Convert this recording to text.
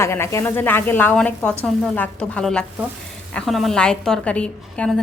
লাগে না কেন জানি। আগে লাউ অনেক পছন্দ লাগতো, ভালো লাগতো, এখন আমার লাউয়ের তরকারি কেন।